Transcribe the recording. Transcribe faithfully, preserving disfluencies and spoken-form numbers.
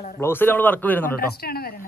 ബ്ലൗസിൽ നമ്മൾ വർക്ക് വരുന്നുണ്ട് കേട്ടോ. ആണ് വരുന്നത്.